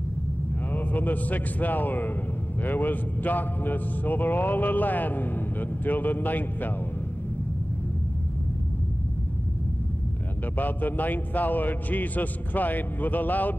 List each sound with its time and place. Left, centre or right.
0.7 s a man's voice: left
10.5 s a man's voice: left